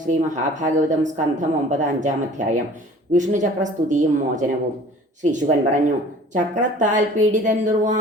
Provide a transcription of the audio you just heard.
ശ്രീ മഹാഭാഗവതം സ്കന്ധം 9 അഞ്ചാം അധ്യായം. വിഷ്ണുചക്രസ്തുതിയും മോചനവും. ശ്രീശുകൻ പറഞ്ഞു: ചക്രത്താൽ പീഡിതൻ.